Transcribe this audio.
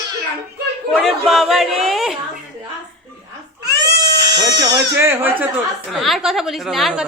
ওরে বাবা রে। হয়েছে হয়েছে হয়েছে তো। আর কথা বলিস না, আর কথা।